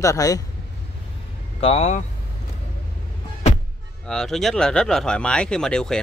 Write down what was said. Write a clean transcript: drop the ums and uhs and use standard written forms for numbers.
Ta thấy có thứ nhất là rất là thoải mái khi mà điều khiển.